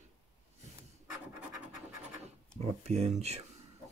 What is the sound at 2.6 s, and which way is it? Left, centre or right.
Speech, right.